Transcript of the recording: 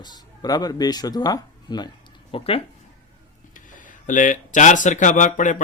બરાબર? બે શોધવા નહીં. ઓકે, એટલે ચાર સરખા ભાગ પડે. પણ.